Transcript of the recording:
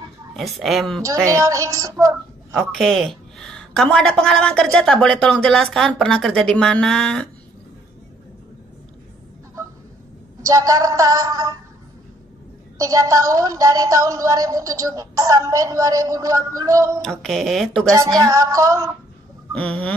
SMP. Junior High School. Oke. Kamu ada pengalaman kerja tak? Boleh tolong jelaskan pernah kerja di mana? Jakarta. 3 tahun dari tahun 2017 sampai 2020. Oke, tugasnya? Jaga Akong.